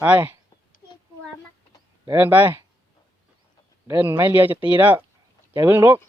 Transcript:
ไป พี่กลัวมาก เดินไป เดินไม้เรียวจะตีแล้วอย่าเพิ่งลุก